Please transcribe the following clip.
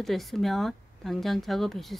쓰면 당장 작업해 주세요.